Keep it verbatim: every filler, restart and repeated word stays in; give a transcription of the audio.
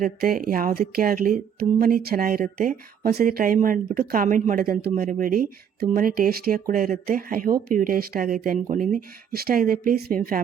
ಇರುತ್ತೆ. ಯಾವುದಕ್ಕೆ ಆಗಲಿ ತುಂಬಾ ಚೆನ್ನಾಗಿರುತ್ತೆ. ಒಂದ್ಸತಿ ಟ್ರೈ ಮಾಡಿಬಿಟ್ಟು ಕಾಮೆಂಟ್ ಮಾಡೋದಂತೂ ಮರಿಬೇಡಿ. ತುಂಬಾ ಟೇಸ್ಟಿಯಾಗಿ ಕೂಡ ಇರುತ್ತೆ. I hope ಈ ವಿಡಿಯೋ ಇಷ್ಟ ಆಗೈತೆ ಅಂದ್ಕೊಂಡಿದ್ದೀನಿ. ಇಷ್ಟ ಆಗಿದೆ ಪ್ಲೀಸ್ ನಿಮ್ಮ ಫ್ಯಾಮಿಲಿ.